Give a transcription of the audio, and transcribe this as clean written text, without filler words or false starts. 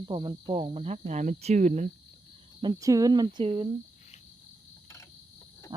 พอมันพองมันหักง่ายมันชื้น มันชื้นมันชื้น.